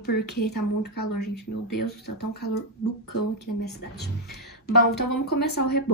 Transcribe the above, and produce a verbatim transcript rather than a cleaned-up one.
Porque tá muito calor, gente. Meu Deus do céu, tá um calor do cão aqui na minha cidade. Bom, então vamos começar o reboco.